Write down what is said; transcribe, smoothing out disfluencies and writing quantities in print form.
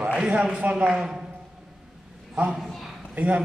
Are you having fun, darling? Huh? Are you having